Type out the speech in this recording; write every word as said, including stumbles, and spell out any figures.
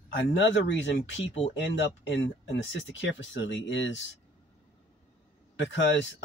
Another reason people end up in an assisted care facility is because